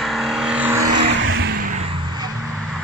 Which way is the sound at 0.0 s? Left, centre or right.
Centre.